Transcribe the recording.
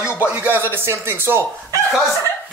You, but you guys are the same thing. So because.